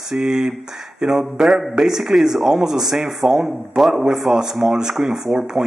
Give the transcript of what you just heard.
See, you know, basically it's almost the same phone, but with a smaller screen, 4.